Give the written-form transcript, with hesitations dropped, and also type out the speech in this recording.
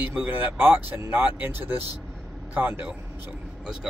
He's moving in that box and not into this condo. So let's go.